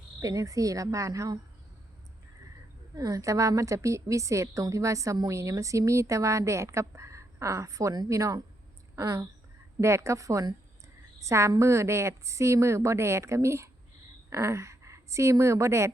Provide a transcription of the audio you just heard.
เป็นจั่งซี้ละบ้านเฮา แต่ว่ามันจะวิเศษตรงที่ว่าสมุยเนี่ยมันสิมีแต่ว่าแดดกับฝนพี่น้อง แดดกับฝน สามมื้อแดด สี่มื้อบ่แดดก็มี สี่มื้อบ่แดด